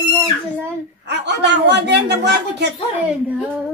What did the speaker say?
Bilan. Ha, ota ahvolda endi bo'ldi, ket. Endi.